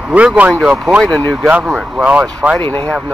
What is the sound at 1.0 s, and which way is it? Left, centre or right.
Speech, centre.